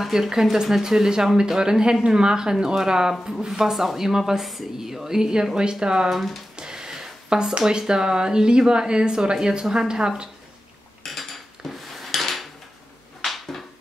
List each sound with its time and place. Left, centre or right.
0.0 s speech: centre
6.0 s speech: centre
6.5 s a sound: centre
7.8 s speech: centre
11.1 s dishes: centre
13.2 s a sound: centre